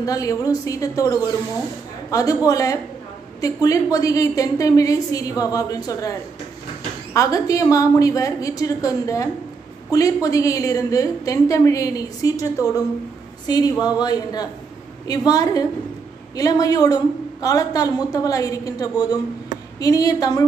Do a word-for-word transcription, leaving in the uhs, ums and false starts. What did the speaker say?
இருந்தால் எவ்வளோ சீற்றத்தோடு வருமோ அதுபோல தி குளிர்பொதிகை தென்தமிழே சீறிவாவா அப்படின்னு சொல்கிறார். அகத்திய மாமுனிவர் வீற்றிருக்கின்ற குளிர்பொதிகையிலிருந்து தென்தமிழே நீ சீற்றத்தோடும் சீறி வாவா என்றார். இவ்வாறு இளமையோடும் காலத்தால் மூத்தவளாய் இருக்கின்ற போதும் இனிய தமிழ்.